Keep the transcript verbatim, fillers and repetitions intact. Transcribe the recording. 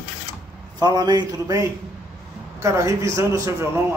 Fala, man, tudo bem? Cara, revisando o seu violão.